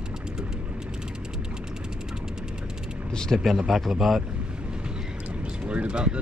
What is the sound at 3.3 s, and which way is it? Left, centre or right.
Speech, centre.